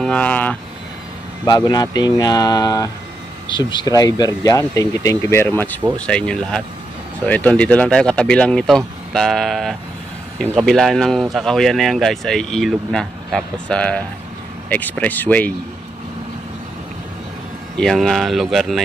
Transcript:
Mga bago nating subscriber dyan. Thank you, thank you very much po sa inyong lahat. So ito, dito lang tayo, katabi lang nito. Yung kabila ng kakahuyan na yan guys ay ilog na. Tapos sa expressway. Yung lugar na.